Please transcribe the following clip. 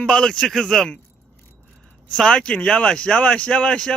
Balıkçı kızım. Sakin, yavaş yavaş yavaş yavaş.